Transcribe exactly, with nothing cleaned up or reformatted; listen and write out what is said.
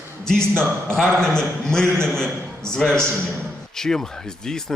Дійсно гарними мирними звершеннями. Чим здійснено.